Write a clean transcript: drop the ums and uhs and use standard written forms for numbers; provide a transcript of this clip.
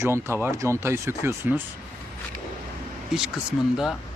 Conta var. Contayı söküyorsunuz. İç kısmında.